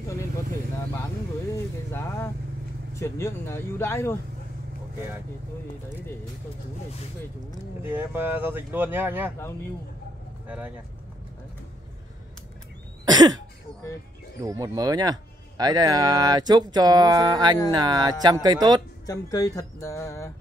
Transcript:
Cho nên có thể là bán với cái giá chuyển nhượng là ưu đãi thôi. Ok anh. Thì tôi đấy để cho chú, để chú về chú. Thì em giao dịch luôn nhá anh nhá. Giao lưu. Đây đây anh. Đấy. Ok. Đủ một mớ nhá. Đấy là chúc cho anh là chăm cây tốt. Chăm cây thật.